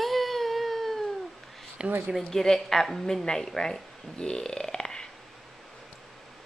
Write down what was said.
Woo! And we're gonna get it at midnight, right? Yeah.